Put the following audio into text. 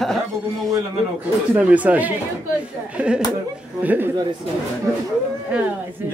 Otina message.